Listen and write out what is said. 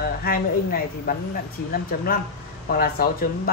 20 inch này thì bắn đạn chì 5.5 hoặc là 6.3.